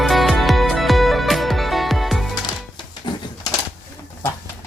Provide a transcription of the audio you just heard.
(no speech)